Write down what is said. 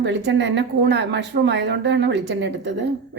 വെളിച്ചെണ്ണ തന്നെ കൂണ മഷ്റൂം ആയതുകൊണ്ടാണ് വെളിച്ചെണ്ണ എടുത്തത്.